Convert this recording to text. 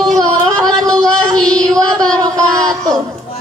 Warahmatullahi wabarakatuh.